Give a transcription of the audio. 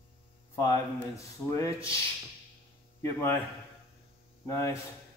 5, and then switch. Get my nice.